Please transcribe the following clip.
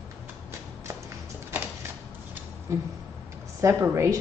Separation.